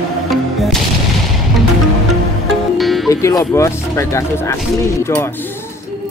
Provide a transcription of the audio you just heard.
Iki lo bos, Pegasus asli jos.